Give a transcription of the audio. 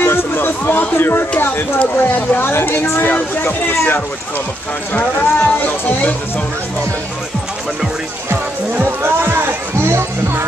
Once a month This walk and workout program. You ought to hang around, check it out. Seattle and Tacoma contractors, and also business owners, small business owners, minorities.